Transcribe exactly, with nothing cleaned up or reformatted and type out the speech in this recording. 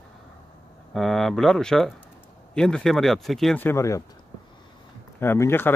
Bular o'sha endi semiryapti, sekin semiryapti. Bunga.